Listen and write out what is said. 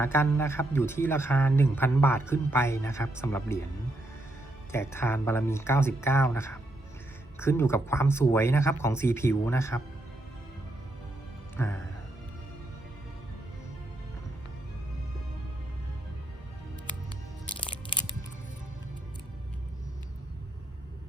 กันนะครับ อยู่ที่ราคา 1,000 บาทขึ้นไปนะครับสำหรับเหรียญ แจกทานบารมี 99 นะครับ ขึ้นอยู่กับความสวยนะครับของสีผิวนะครับ